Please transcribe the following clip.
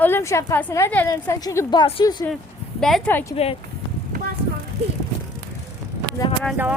Oğlum şakasına dedim sen çünkü basıyorsun. Beni takip et. Basma. Hemen devam.